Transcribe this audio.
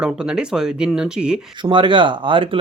ఉంటుందండి. సో దీని నుంచి సుమారుగా 6